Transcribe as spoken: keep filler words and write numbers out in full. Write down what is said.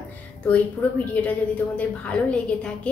তো এই পুরো ভিডিওটা যদি তোমাদের ভালো লেগে থাকে।